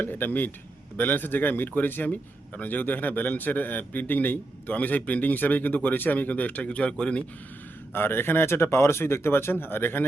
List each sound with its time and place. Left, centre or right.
0.0 s a man's voice: left
7.9 s speech: left